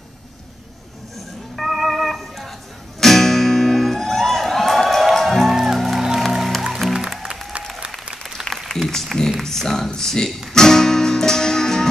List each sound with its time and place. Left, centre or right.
1.1 s music: centre
8.4 s applause: centre
8.8 s music: centre
9.8 s a sound: centre
10.5 s music: centre